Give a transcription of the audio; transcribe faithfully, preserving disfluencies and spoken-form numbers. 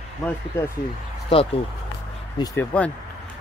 Mai scutea și statul niște bani.